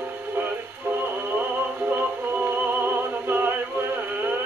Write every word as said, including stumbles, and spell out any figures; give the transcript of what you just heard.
When it frowns upon my way.